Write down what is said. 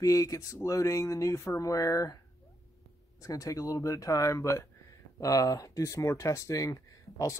It's loading the new firmware. It's going to take a little bit of time, but do some more testing. Also